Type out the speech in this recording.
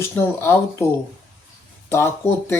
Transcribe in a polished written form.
વૈષ્ણવ આવતો તાકો.